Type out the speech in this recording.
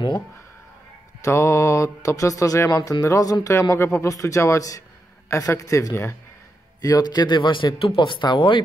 To przez to, że ja mam ten rozum, to ja mogę po prostu działać efektywnie. I od kiedy właśnie tu powstało i